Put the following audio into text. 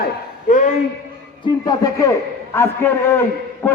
এই চিন্তা থেকে আজকের এই।